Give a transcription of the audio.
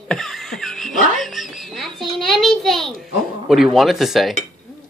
What? Not saying anything. Oh, what do you want it to say?